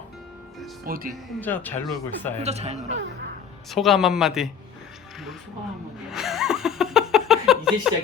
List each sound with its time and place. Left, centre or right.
0.9 s speech: right
1.4 s speech: centre
2.4 s speech: right
3.7 s a man's voice: centre
6.1 s a sound: centre